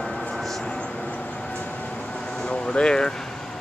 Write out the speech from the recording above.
And over there.